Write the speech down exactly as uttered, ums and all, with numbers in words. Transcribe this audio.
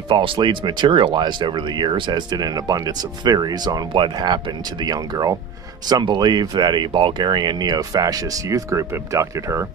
False leads materialized over the years, as did an abundance of theories on what happened to the young girl. Some believe that a Bulgarian neo-fascist youth group abducted her.